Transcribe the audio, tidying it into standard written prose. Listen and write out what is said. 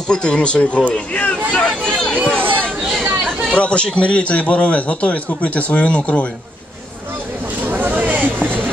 Купити вину своєю кров'ю. Прапорщик міліції Боровець готовий відкупити свою вину кров'ю.